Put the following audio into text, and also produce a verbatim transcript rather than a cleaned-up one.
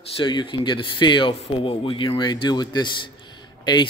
So you can get a feel for what we're getting ready to do with this A.